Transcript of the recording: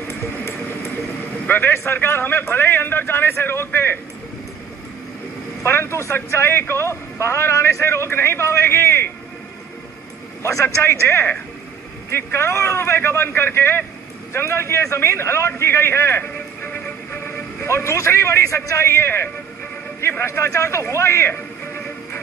प्रदेश सरकार हमें भले ही अंदर जाने से रोक दे, परंतु सच्चाई को बाहर आने से रोक नहीं पावेगी। और सच्चाई ये है कि करोड़ों रुपए गबन करके जंगल की ये जमीन अलॉट की गई है। और दूसरी बड़ी सच्चाई ये है कि भ्रष्टाचार तो हुआ ही है।